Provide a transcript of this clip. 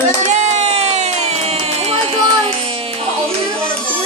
Yay! Oh my gosh!